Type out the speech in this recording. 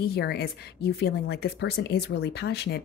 Here is you feeling like this person is really passionate.